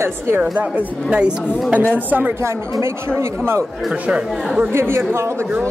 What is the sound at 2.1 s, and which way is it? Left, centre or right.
Speech, right.